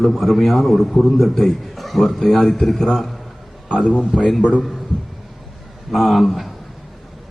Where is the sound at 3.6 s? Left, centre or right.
Centre.